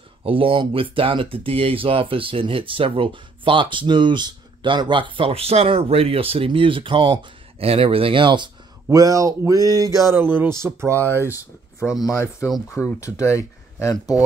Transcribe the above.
along with down at the DA's office, and hit several Fox News down at Rockefeller Center, Radio City Music Hall, and everything else. Well, we got a little surprise from my film crew today, and boy,